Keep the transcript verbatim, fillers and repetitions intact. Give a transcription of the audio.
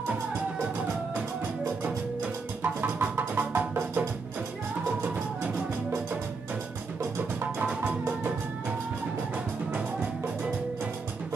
(no speech)